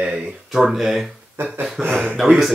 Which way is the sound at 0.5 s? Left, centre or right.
Centre.